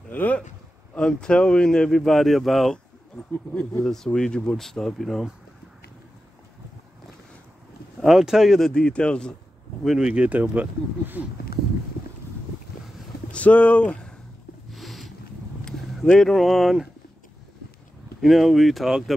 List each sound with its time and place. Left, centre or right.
0.1 s a sound: left
0.9 s speech: centre
8.0 s speech: centre
9.8 s speech: centre
13.3 s speech: centre
14.7 s a sound: centre
15.6 s speech: centre
18.2 s speech: centre